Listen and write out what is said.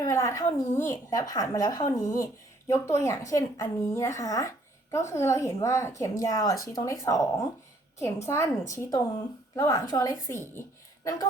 เวลาเท่านี้และผ่านมาแล้วเท่านี้ ยกตัวอย่างเช่นอันนี้นะคะ ก็คือเราเห็นว่าเข็มยาวชี้ตรงเลข 2 เข็มสั้นชี้ตรงระหว่างช่วงเลข 4 นั่นก็